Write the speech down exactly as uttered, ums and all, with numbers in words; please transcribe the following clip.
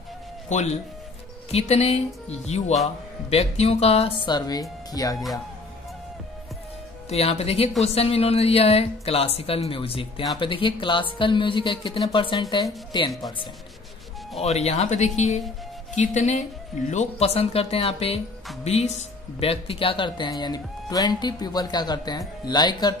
कुल कितने युवा व्यक्तियों का सर्वे किया गया? तो यहाँ पे देखिए क्वेश्चन में इन्होंने दिया है क्लासिकल म्यूजिक। तो यहाँ पे देखिए क्लासिकल म्यूजिक है कितने परसेंट है, टेन परसेंट। और यहाँ पे देखिए कितने लोग पसंद करते हैं, यहाँ पे बीस व्यक्ति क्या करते हैं, यानी ट्वेंटी पीपल क्या करते हैं, लाइक करते।